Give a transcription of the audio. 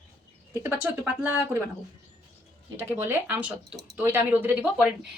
দেখতে পাচ্ছ, একটু পাতলা করে বানাবো, এটাকে বলে আমসত্ত্ব। তো এটা আমি রোদ্রে দিব, পরের।